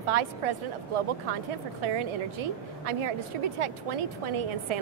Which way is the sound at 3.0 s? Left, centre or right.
Right.